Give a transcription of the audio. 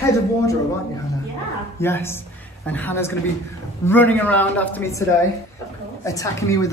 Head of wardrobe, aren't you, Hannah? Yeah. Yes. And Hannah's going to be running around after me today. Of course. Attacking me with